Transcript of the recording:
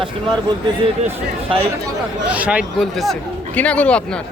Customer বলতেছে যে 60। 60 বলতেছে। কিনা গরু আপনার?